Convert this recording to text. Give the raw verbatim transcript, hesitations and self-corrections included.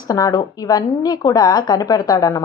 ఇవన్నీ కూడా కనిపెడతాడన్నమాట.